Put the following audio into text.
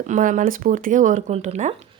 మనస్ఫూర్తిగా కోరుకుంటున్నా.